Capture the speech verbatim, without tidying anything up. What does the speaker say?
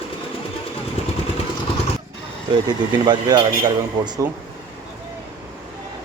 তো এটি দুদিন বাজবে, আগামীকাল এবং পরশু।